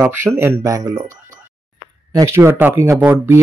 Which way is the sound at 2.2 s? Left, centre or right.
Right.